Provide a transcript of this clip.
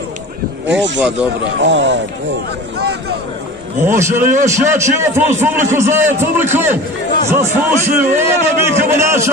Oba dobra. Može li još jači aplauz publiku za ovu publiku? Zaslužuju oba bika bodača.